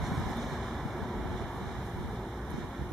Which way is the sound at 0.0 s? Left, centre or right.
Centre.